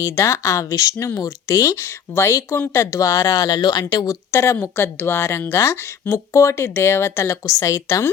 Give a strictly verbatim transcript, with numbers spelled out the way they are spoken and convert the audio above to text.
మీద ఆ విష్ణుమూర్తి వైకుంఠ ద్వారాలలో అంటే ఉత్తర ముఖ ద్వారంగా ముక్కోటి దేవతలకు సైతం.